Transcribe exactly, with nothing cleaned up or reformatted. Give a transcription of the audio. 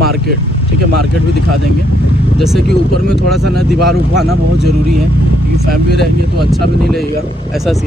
Market, ठीक है, market भी दिखा देंगे। जैसे कि ऊपर में थोड़ा सा ना दीवार उठवाना बहुत ज़रूरी है, क्योंकि फैमिली रहेंगे तो अच्छा भी नहीं लगेगा ऐसा।